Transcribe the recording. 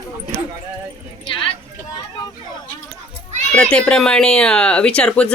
प्रथेप्रमाणे विचारपूस.